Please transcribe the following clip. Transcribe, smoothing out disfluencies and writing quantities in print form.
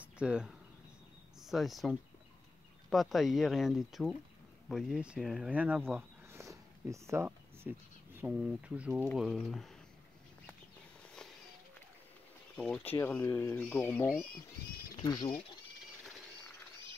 Ça, ils sont pas taillés, rien du tout. Vous voyez, c'est rien à voir. Et ça, c'est sont toujours. On retire le gourmand toujours.